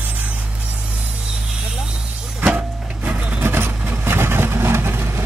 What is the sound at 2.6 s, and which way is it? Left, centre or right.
Printer, right.